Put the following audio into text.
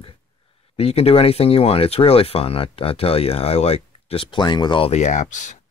But you can do anything you want. It's really fun, I tell you. I like just playing with all the apps.